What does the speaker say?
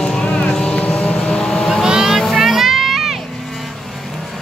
Come on, Charlie!